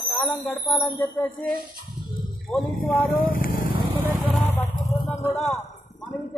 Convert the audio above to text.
కాలం గడపాలని చెప్పేసి పోలీసు వారు, వెంకటేశ్వర భక్తి బృందం కూడా మనవి.